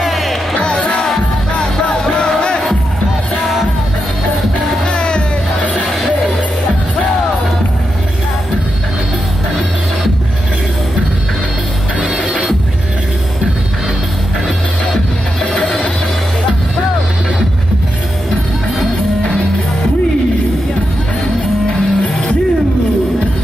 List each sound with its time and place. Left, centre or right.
0.0 s music: centre
0.6 s music: left
4.8 s music: left
21.6 s music: centre